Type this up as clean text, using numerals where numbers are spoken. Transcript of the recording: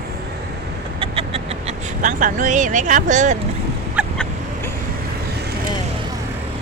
ฟังสาวนุ้ยไหมคะเพื่อน เออ